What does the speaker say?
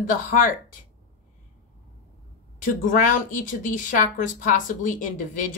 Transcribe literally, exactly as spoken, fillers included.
The heart, to ground each of these chakras, possibly individually.